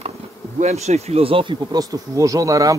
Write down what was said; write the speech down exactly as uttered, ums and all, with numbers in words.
Głębszej filozofii po prostu włożona ramka.